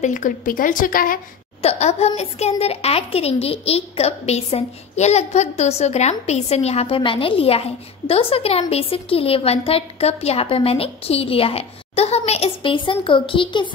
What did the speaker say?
बिल्कुल पिघल चुका है। तो अब हम इसके अंदर ऐड करेंगे 1 कप बेसन। ये लगभग 200 ग्राम बेसन यहाँ पे मैंने लिया है। 200 ग्राम बेसन के लिए 1/3 कप यहाँ पे मैंने घी लिया है। तो हमें इस बेसन को घी के